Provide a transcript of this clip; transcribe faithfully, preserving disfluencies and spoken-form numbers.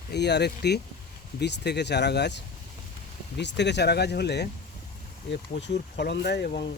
এই আরেকটি বীজ থেকে চারা গাছ। বীজ থেকে চারা গাছ হলে এ প্রচুর ফলন দেয় এবং।